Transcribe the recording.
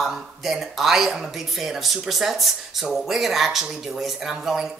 Then I am a big fan of supersets. So what we're going to actually do is, and I'm going